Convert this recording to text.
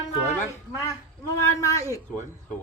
สวยไหม มาเมื่อวานมาอีก สวยสวย